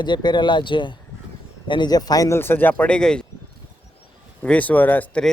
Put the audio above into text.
જે પહેરેલા છે એની જે ફાઇનલ સજા પડી ગઈ, 20 વર્ષ, 30.